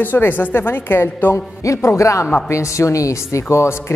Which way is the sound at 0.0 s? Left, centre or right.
Left.